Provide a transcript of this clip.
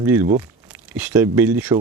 Değil bu. İşte belli.